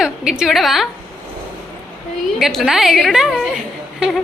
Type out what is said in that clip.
Git చూడవా? గట్లనా ఎగురుడా?